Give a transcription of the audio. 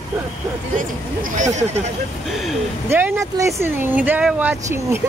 They're not listening, they're watching.